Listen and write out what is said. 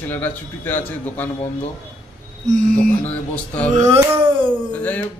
ছেলেরা ছুটিতে আছে, দোকান বন্ধ, দোকানে বসতে হবে। যাই হোক।